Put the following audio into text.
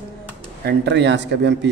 Enter. यहाँ से कभी हम